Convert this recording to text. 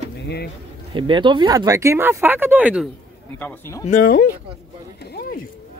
Rebenta, ô viado, vai queimar a faca, doido. Não tava assim, não? Não. Onde?